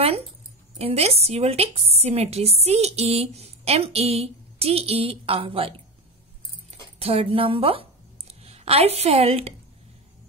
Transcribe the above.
In this you will take cemetery, C-E-M-E-T-E-R-Y. Third number, I felt